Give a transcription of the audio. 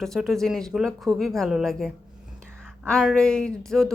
ছোট জিনিসগুলো খুবই ভালো লাগে। আর এই তো।